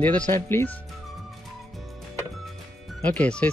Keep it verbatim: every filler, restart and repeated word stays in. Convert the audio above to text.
The other side, please. Okay, so.